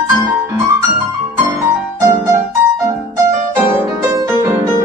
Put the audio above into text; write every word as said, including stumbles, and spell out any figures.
(no speech)